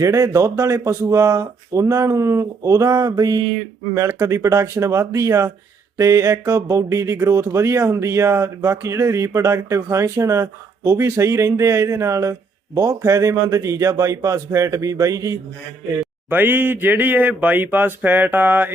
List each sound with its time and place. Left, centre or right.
0.0 s speech: right
3.9 s speech: right
16.3 s speech: right